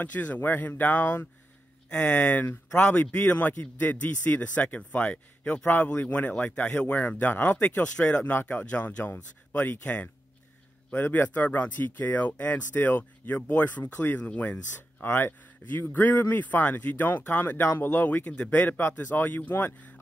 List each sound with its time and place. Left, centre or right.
0.0 s speech: left